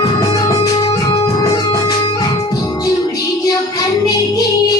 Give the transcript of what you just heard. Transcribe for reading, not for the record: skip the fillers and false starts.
चूड़ी जो खनकी।